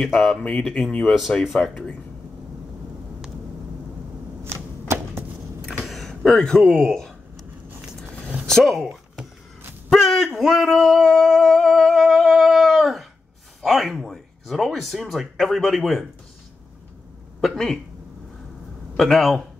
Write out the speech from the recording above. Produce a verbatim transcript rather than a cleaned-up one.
Uh, made in U S A factory. Very cool. So, big winner! Finally! 'Cause it always seems like everybody wins. But me. But now,